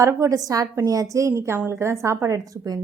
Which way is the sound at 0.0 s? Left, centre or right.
Right.